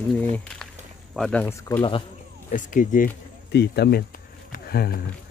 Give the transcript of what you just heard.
Ini padang sekolah SKJT Tamil.